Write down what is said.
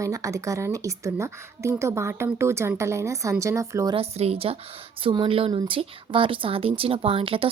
అధికారాన్ని ఇస్తున్నా. దీంతో బాటమ్ 2 జంటలైన సంజన ఫ్లోరా, శ్రీజ సుమన్లో నుంచి వారు సాధించిన పాయింట్లతో.